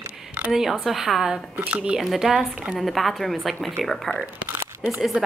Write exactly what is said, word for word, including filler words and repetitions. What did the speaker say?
And then you also have the T V and the desk, and then the bathroom is like my favorite part. This is the